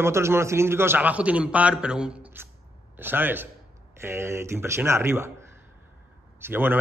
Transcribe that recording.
Motores monocilíndricos abajo tienen par, pero, ¿sabes? Te impresiona arriba. Así que bueno,